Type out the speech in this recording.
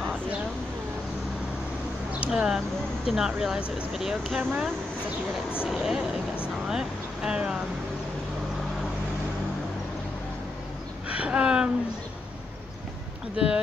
Audio. Did not realize it was video camera, because I figured I'd see it. I guess not. And the